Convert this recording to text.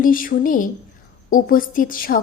শুনে উপস্থিত।